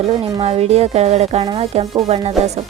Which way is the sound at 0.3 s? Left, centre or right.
Centre.